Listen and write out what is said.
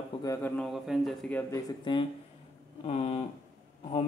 आपको क्या करना होगा फ्रेंड्स, जैसे कि आप देख सकते हैं होम।